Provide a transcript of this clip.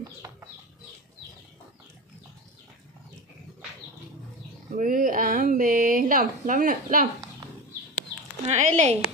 Beuambeh. Lom, lom neuk, lom. Ha, eleh.